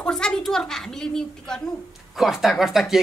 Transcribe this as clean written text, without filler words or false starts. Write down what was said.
खोर्सानी चोरलाई हामीले नियुक्ति गर्नु? कस्ता कस्ता के।